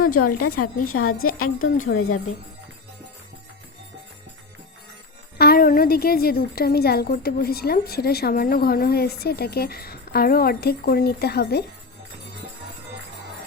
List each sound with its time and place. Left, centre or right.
0.1 s a woman's voice: left
1.5 s a woman's voice: left
1.8 s a woman's voice: left
5.4 s a woman's voice: left